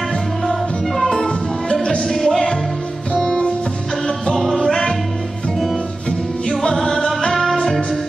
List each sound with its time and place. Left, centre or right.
0.5 s music: centre
1.2 s music: left
2.0 s music: centre
3.3 s music: left
4.6 s music: centre
6.7 s music: centre